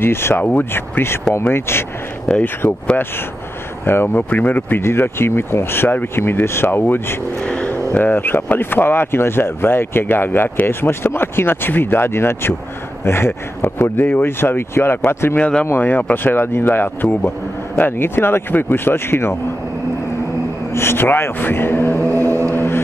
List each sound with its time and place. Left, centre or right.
0.0 s speech: left
0.4 s speech: left
0.7 s speech: left
2.2 s speech: left
3.8 s speech: left
7.4 s vehicle: left
7.7 s speech: left
15.8 s speech: left
20.7 s speech: left